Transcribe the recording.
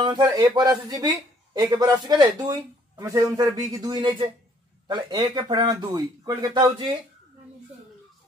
ଅନୁସାରେ ଏ ପରେ ଆସୁଛି ବି, 1 ପରେ ଆସୁଛି କେତେ? 2। ଆମେ ସେଇ ଅନୁସାରେ ବି କି 2 ନେଇଛେ। ତାହେଲେ 1 ଫେଡ଼ାଣ 2 ଇକ୍ୱାଲ କେତେ ହଉଛି?